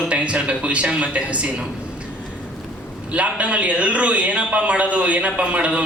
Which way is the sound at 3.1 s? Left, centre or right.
Right.